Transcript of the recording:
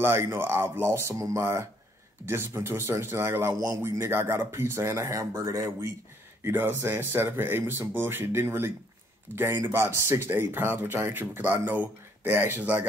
Lie, you know, I've lost some of my discipline to a certain extent. I got like 1 week, nigga, I got a pizza and a hamburger that week. You know what I'm saying? Sat up here, ate me some bullshit. Didn't really gain about 6 to 8 pounds, which I ain't tripping because I know the actions I got.